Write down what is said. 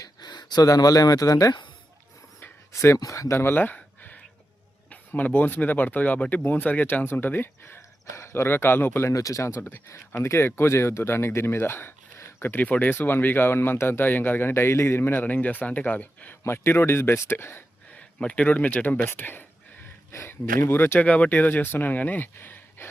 So దానివల్ల ఏమవుతుందంటే same దానివల్ల మన బోన్స్ మీద పడుతుంది కాబట్టి బోన్స్ అరిగే ఛాన్స్ ఉంటుంది, త్వరగా కాలు నొప్పులు అన్నీ వచ్చే ఛాన్స్ ఉంటుంది. అందుకే ఎక్కువ చేయొద్దు రన్నింగ్ దీని మీద. ఒక 3-4 days, 1 week, 1 month అంతా ఏం కాదు, కానీ డైలీ దీని మీద రన్నింగ్ చేస్తా అంటే కాదు. మట్టి road is best. మట్టి రోడ్ మీద చేయడం బెస్ట్. నేను ఊరు వచ్చా కాబట్టి ఏదో చేస్తున్నాను కానీ.